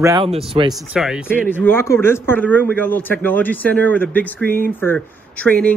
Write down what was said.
Round this way, sorry. Okay, and as we walk over to this part of the room, we got a little technology center with a big screen for training.